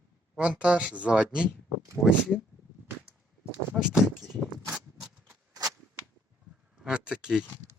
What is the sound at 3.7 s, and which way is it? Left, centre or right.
Speech, centre.